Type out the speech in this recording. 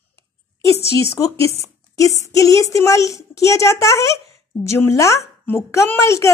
इस चीज को किस किस के लिए इस्तेमाल किया जाता है? जुमला मुकम्मल।